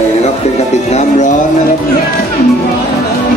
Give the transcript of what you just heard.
นะครับเป็นกระติกน้ำร้อนนะครับ